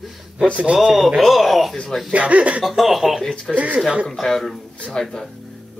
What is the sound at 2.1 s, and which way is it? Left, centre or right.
Speech, right.